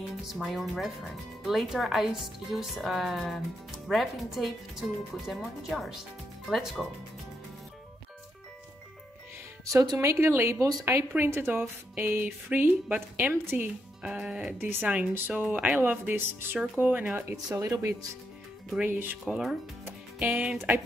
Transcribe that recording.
My own reference. Later I used wrapping tape to put them on the jars. Let's go. So to make the labels, I printed off a free but empty design. So I love this circle and it's a little bit grayish color. And I